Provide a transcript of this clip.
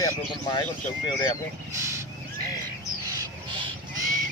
Đẹp rồi, con mái con trống đều đẹp hết.